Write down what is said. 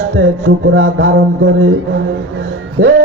টুকরা ধারণ করে।